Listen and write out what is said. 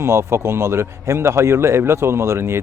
Muvaffak olmaları hem de hayırlı evlat olmaları niyeti.